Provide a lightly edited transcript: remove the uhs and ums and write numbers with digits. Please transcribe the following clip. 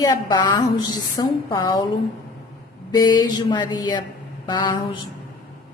Barros, de São Paulo. Beijo, Maria Barros.